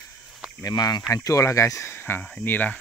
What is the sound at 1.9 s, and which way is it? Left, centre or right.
Speech, left.